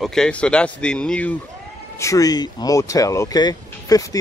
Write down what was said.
Okay, so that's the New Tree Motel, okay? 50.